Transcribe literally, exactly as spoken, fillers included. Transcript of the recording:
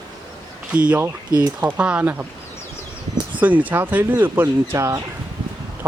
กี่ยอกี่ทอผ้านะครับ ซึ่งชาวไทลื้อเปิ่นจะ